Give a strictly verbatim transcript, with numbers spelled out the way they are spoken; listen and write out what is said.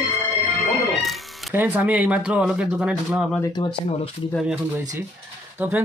Friends, আমি এইমাত্র অলোকের দোকানে ঢুকলাম, আপনারা দেখতে পাচ্ছেন অলোক স্টুডিওতে আমি এখন রয়েছি। তো ফ্রেন্ডস।